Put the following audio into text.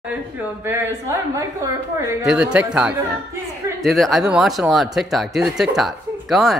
I feel embarrassed. Why am Michael recording? Do the TikTok. He's cringing. I've been watching a lot of TikTok. Do the TikTok. Go on.